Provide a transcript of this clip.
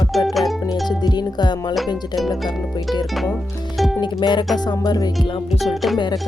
Hot water add பண்ணியாச்சு. திடீர்னு மழை பெஞ்ச டைமில் கரண்ட் போயிட்டே இருக்கும். இன்றைக்கி மேரக்காய் சாம்பார் வைக்கலாம் அப்படின்னு சொல்லிட்டு மேரக்காய்.